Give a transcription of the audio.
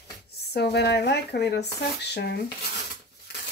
So when I like a little section,